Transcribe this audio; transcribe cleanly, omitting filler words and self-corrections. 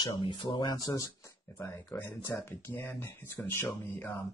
Show me Flow Answers. If I go ahead and tap again, it's going to show me